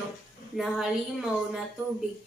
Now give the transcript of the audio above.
Na halimaw na tubig.